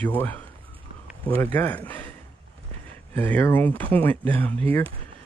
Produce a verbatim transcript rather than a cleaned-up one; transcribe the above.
Enjoy what I got. They're on point down here.